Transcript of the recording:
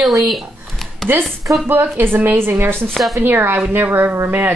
This cookbook is amazing. There's some stuff in here I would never ever imagine.